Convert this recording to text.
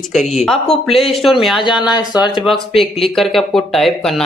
करिए। आपको play store में आ जाना है, सर्च बॉक्स पे क्लिक करके आपको टाइप करना।